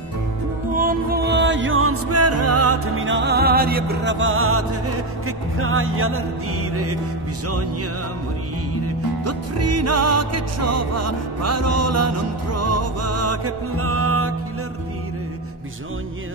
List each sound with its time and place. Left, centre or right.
0.7 s music: centre
8.8 s music: right